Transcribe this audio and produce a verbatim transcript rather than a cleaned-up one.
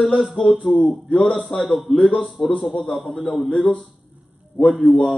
Let's go to the other side of Lagos. For those of us that are familiar with Lagos, when you are.